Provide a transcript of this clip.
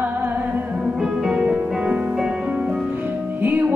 He.